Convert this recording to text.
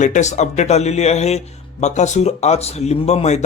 Latest update आलेली आहे. बकासूर आज लिंब मैदान.